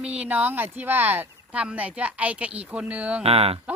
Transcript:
มีน้องอ่ะที่ว่าทำไหนที่ว่าไอกับอีกคนนึง อ่า